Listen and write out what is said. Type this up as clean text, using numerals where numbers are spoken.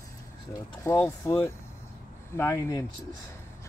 So 12 foot 9 inches.